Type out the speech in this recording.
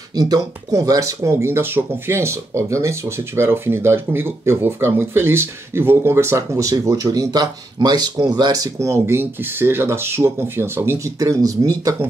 Então, converse com alguém da sua confiança. Obviamente, se você tiver afinidade comigo, eu vou ficar muito feliz e vou conversar com você e vou te orientar, mas converse com alguém que seja da sua confiança, alguém que transmita confiança.